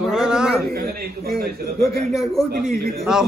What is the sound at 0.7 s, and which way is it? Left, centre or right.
A man's voice, right.